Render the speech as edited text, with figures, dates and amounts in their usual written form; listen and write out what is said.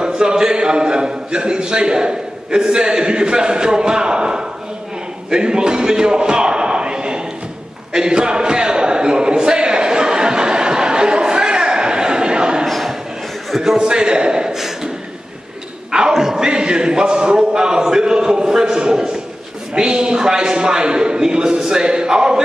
Subject, I just need to say that. It said if you confess with your mouth and you believe in your heart and you drive a Cadillac. No, don't say that. It don't say that. It don't say that. Our vision must grow out of biblical principles, being Christ-minded. Needless to say, our